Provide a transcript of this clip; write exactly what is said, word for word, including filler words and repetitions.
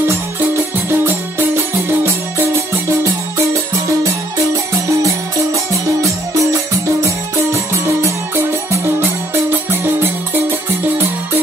(no speech)